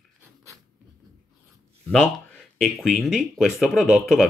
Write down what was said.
No? E quindi questo prodotto va